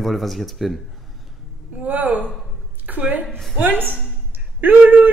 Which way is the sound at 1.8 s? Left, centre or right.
Right.